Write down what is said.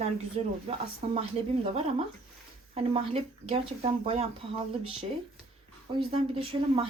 Güzel oluyor. Aslında mahlebim de var ama hani mahlep gerçekten bayağı pahalı bir şey. O yüzden bir de şöyle.